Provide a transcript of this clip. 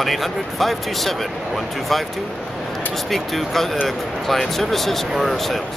1-800-527-1252 to speak to client services or sales.